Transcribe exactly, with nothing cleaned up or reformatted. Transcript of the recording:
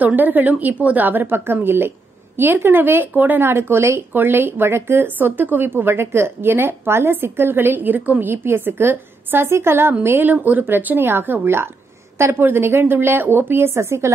தொண்டர்களும் இப்போது அவர் பக்கம் இல்லை. ஏற்கனவே கோடநாடு கொலை, கொள்ளை வழக்கு, சொத்து குவிப்பு வழக்கு என பல சிக்கல்களில் இருக்கும் இபிஎஸ்க்கு சசிகலா மேலும் ஒரு பிரச்சினையாக உள்ளார். தற்போது நிகழ்ந்துள்ள ஓபிஎஸ் சசிகலா.